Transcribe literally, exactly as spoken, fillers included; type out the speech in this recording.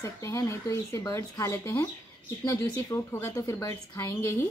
सकते हैं, नहीं तो इसे बर्ड्स खा लेते हैं। इतना जूसी फ्रूट होगा तो फिर बर्ड्स खाएंगे ही।